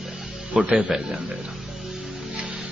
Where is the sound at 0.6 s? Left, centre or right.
Right.